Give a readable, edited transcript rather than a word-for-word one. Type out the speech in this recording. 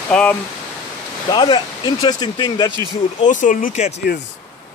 The other interesting thing that you should also look at is